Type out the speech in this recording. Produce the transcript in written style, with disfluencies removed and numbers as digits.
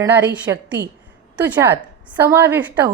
करणारी शक्ती तुझ्यात समाविष्ट.